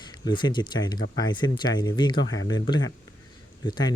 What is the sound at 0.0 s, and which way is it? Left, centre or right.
Speech, centre.